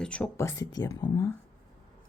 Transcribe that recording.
Çok basit yapımı.